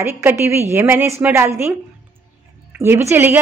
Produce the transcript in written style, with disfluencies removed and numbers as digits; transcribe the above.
बारीक कटी हुई ये मैंने इसमें डाल दी, ये भी चली गई।